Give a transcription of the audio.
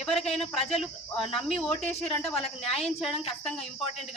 ఎవరికైనా ప్రజలు నమ్మి ఓటేసారంటే వాళ్ళకి న్యాయం చేయడం ఖచ్చితంగా ఇంపార్టెంట్.